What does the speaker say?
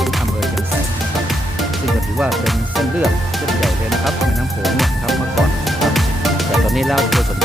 อำเภอเชียงแสนนะครับ ซึ่งก็ถือว่าเป็นเส้นเลือดเส้นใหญ่เลยนะครับแม่น้ำโขงเนี่ยครับเมื่อก่อนนะครับแต่ตอนนี้แล้วคนส่วน